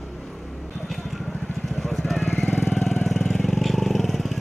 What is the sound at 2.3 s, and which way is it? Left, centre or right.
Jackhammer, left.